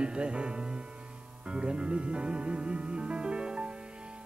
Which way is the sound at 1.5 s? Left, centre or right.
Right.